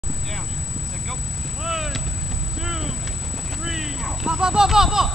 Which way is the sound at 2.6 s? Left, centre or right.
Centre.